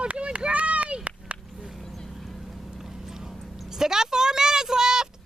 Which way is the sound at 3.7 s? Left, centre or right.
Centre.